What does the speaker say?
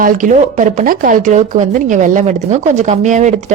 1/4 kilo பருப்புனா 1/4 கிலோவுக்கு வந்து நீங்கள் வெல்லம் எடுத்துங்க. கொஞ்சம் கம்மியாகவே எடுத்துட்டா.